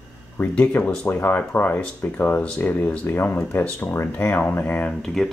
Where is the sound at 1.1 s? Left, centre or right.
Left.